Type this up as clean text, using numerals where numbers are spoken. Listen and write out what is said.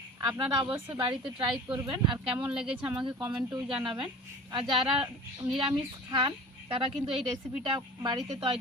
আপনারা অবশ্যই বাড়িতে ট্রাই করবেন, আর কেমন লেগেছে আমাকে কমেন্টেও জানাবেন। আর যারা নিরামিষ খান তারা কিন্তু এই রেসিপিটা বাড়িতে তৈরি।